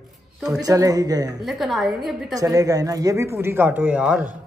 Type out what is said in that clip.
तो चले ही गए हैं, लेकिन आए नहीं अभी तक। चले गए ना। ये भी पूरी काटो यार।